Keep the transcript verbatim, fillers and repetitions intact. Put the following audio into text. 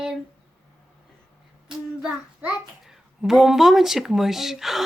Bak bak. Bomba mı çıkmış? Evet.